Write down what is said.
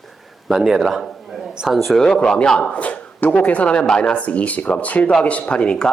맞니 얘들아? 네. 산수. 그러면 요거 계산하면 마이너스 20. 그럼 7 더하기 18이니까.